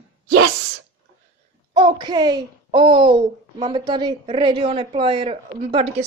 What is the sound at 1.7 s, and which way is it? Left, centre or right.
A woman's voice, centre.